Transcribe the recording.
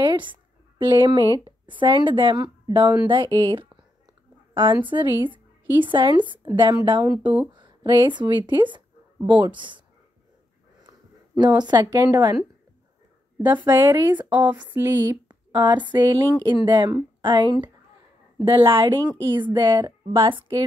Playmate send them down the air? Answer is, he sends them down to race with his boats. Now second one. The fairies of sleep are sailing in them and the lading is their basket.